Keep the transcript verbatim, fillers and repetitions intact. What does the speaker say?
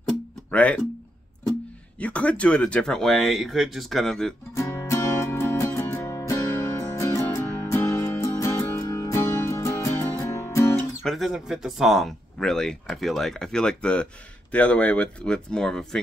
Right? You could do it a different way. You could just kind of do, but it doesn't fit the song, really, I feel like. I feel like the, the other way with, with more of a finger.